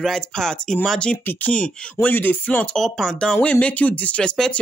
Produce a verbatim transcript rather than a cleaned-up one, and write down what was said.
Right path. Imagine pikin when you dey flaunt up and down, wey make you disrespect.